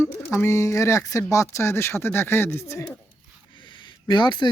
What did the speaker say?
আমি এর এক সেট বাচ্চা এদের সাথে দেখাইয়ে দিচ্ছি। ভিউয়ার্স।